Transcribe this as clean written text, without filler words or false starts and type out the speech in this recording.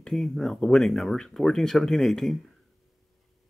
18, no, the winning numbers, 14, 17, 18.